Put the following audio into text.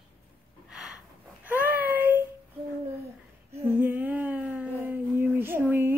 Hi! Yeah, you miss me?